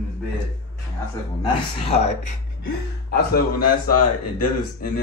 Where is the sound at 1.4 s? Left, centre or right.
Centre.